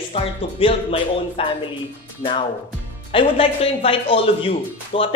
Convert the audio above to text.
Start to build my own family now. I would like to invite all of you to attend.